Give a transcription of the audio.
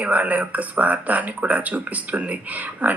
వాళ్ళ యొక్క స్వార్థాన్ని కూడా చూపిస్తుంది.